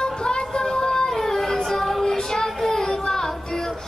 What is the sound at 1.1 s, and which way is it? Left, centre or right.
Child singing, centre.